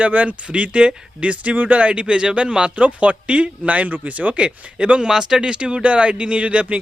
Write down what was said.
যাবেন ফ্রিতে, distributor ID পেয়ে যাবেন মাত্র 49 রুপিসে। ওকে, এবং master distributor ID নিয়ে যদি আপনি